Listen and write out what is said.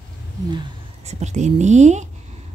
Nah, seperti ini.